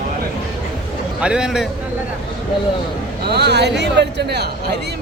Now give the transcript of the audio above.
അലുവ എങ്ങനെയുണ്ട്? അരിയും വെളിച്ചെണ്ണയാ, അരിയും.